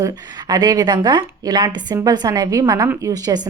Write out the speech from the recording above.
అదేవిధంగా ఇలాంటి సింబల్స్ అనేవి మనం యూజ్ చేసిన.